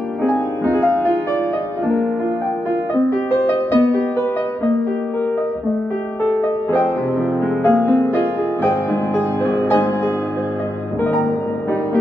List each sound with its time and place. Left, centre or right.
0.2 s music: left
3.3 s music: left
7.6 s music: left